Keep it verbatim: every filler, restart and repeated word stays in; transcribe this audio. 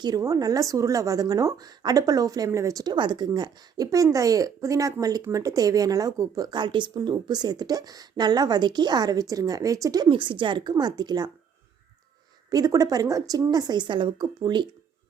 வதக்கிடுவோம். நல்லா சுருளை வதங்கணும். அடுப்பை லோ ஃப்ளேமில் வச்சுட்டு வதக்குங்க. இப்போ இந்த புதினாக்கு மல்லிக்கு மட்டும் தேவையான அளவுக்கு உப்பு, கால் டீஸ்பூன் உப்பு சேர்த்துட்டு நல்லா வதக்கி ஆற வச்சுருங்க. வச்சுட்டு மிக்சி ஜாருக்கு மாற்றிக்கலாம். இப்போ இது கூட பாருங்கள், சின்ன சைஸ் அளவுக்கு புளி.